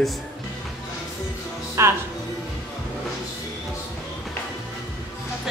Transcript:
Ash.